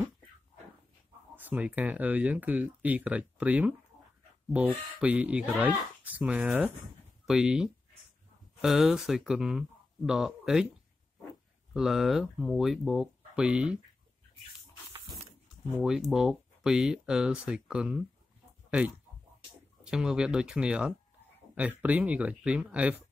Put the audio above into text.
សមីការ E យើងគឺ y' បូក 2y ស្មើ2 e ស្វ័យគុណដក x លើ1បូក2 1បូក2 e ស្វ័យគុណ x។ អញ្ចឹងមើលវាដូចគ្នាអត់? S' y' F។